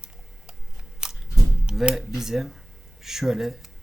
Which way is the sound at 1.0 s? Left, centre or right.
Centre.